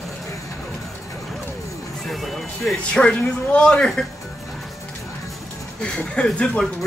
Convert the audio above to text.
Sam's like, oh shit, he's charging his water! It did look weird.